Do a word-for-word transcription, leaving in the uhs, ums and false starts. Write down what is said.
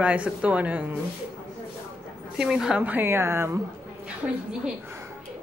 ไรสักตัวหนึ่ง ที่มีความพยายาม นี่